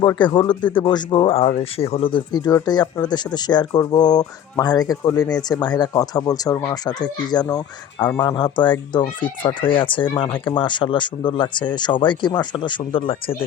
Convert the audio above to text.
বরকে হলুদ দিতে বসবো, আর সেই হলুদের ভিডিওটাই আপনাদের সাথে শেয়ার করব। মাহিরাকে কোলে নিয়েছে, মাহিরা কথা বলছে ওর মার সাথে কি যেন। আর মানহা তো একদম ফিটফাট হয়ে আছে। মানহাকে মাশাআল্লাহ সুন্দর লাগছে, সবাইকে মাশাআল্লাহ সুন্দর লাগছে।